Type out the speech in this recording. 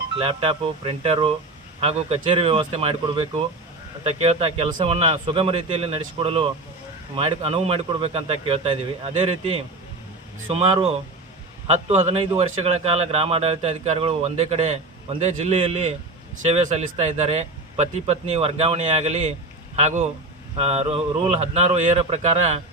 Laptop, printer ಹಾಗೂ ಕಚೇರಿ ವ್ಯವಸ್ಥೆ ಮಾಡಿಕೊಡಬೇಕು ಅಂತ ಕೇಳ್ತಾ, ಕೆಲಸವನ್ನು ಸುಗಮ ರೀತಿಯಲ್ಲಿ ನಡೆಸಿಕೊಡಲು ಅನುವು ಮಾಡಿಕೊಡ್ಬೇಕಂತ ಕೇಳ್ತಾ ಇದ್ದೀವಿ. ಅದೇ ರೀತಿ ಸುಮಾರು 10-15 ವರ್ಷಗಳ ಕಾಲ ಗ್ರಾಮಾಡಳಿತ ಅಧಿಕಾರಿಗಳು ಒಂದೇ ಕಡೆ, ಒಂದೇ ಜಿಲ್ಲೆಯಲ್ಲಿ ಸೇವೆ ಸಲ್ಲಿಸ್ತಾ ಇದ್ದಾರೆ. ಪತಿ ಪತ್ನಿ ವರ್ಗಾವಣೆಯಾಗಲಿ ಹಾಗೂ ರೂಲ್ 16 ಎರ ಪ್ರಕಾರ.